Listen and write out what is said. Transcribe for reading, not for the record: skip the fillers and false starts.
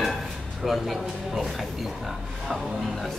Chronic bronchitis na hpa baw nna.